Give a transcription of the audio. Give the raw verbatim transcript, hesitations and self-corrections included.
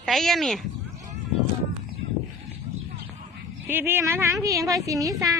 ใส่ยะนี่ พี่พี่มาทางพี่ยังค่อยสิมีสร้าง